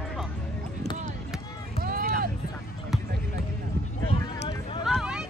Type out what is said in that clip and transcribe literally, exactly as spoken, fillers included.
Easy lang, easy lang.